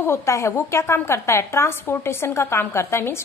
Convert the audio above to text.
होता है वो क्या काम करता है, ट्रांसपोर्टेशन का काम करता है, मीन्स।